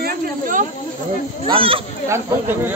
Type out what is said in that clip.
Tan.